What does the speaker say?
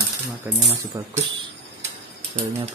Pemakaiannya masih bagus, soalnya.